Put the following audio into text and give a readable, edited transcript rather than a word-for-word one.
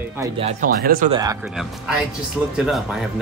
All right, Dad, come on, hit us with an acronym. I just looked it up. I have no